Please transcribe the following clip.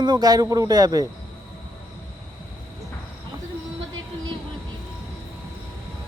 কিন্তু গায়ের উপরে উঠে যাবে। আমার তো মোমবাতি একটা নিয়ে ওগুলো দিয়ে।